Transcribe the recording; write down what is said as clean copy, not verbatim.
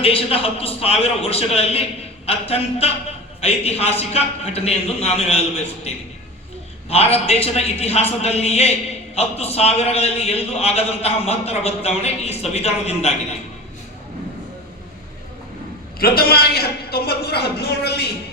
ದೇಶದ 10,000 ವರ್ಷಗಳಲ್ಲಿ ಅತ್ಯಂತ ಐತಿಹಾಸಿಕ ಘಟನೆ ಎಂದು ನಾನು ಹೇಳಲು ಬಯಸುತ್ತೇನೆ. ಭಾರತ ದೇಶದ ಇತಿಹಾಸದಲ್ಲಿಯೇ 10,000ಗಳಲ್ಲಿ ಎಲ್ಲೂ ಆಗದಂತಹ ಮಹತ್ತರ ಬದಲಾವಣೆ ಈ ಸಂವಿಧಾನದಿಂದಾಗಿದೆ. ಪ್ರಥಮವಾಗಿ 1917ರಲ್ಲಿ.